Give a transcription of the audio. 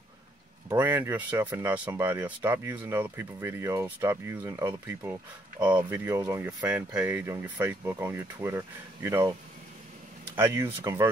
Brand yourself and not somebody else. Stop using other people's videos. Stop using other people's videos on your fan page, on your Facebook, on your Twitter. You know, I use the conversion.